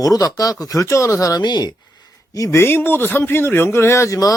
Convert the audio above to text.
뭐로 닦아? 그 결정하는 사람이 이 메인보드 3핀으로 연결해야지만.